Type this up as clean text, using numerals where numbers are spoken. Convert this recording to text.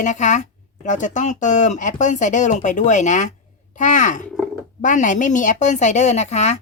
นะคะ เราจะต้องเติม apple cider ลงไปด้วยนะ ถ้า บ้านไหนไม่มี apple cider นะคะ